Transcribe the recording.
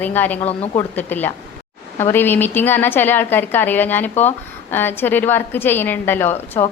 കാര്യങ്ങളൊന്നും കൊടുത്തിട്ടില്ല. അപ്പോൾ റിവ്യൂ മീറ്റിംഗ് പറഞ്ഞാൽ ചില ആൾക്കാർക്ക് അറിയില്ല. ഞാനിപ്പോൾ ചെറിയൊരു വർക്ക് ചെയ്യുന്നുണ്ടല്ലോ.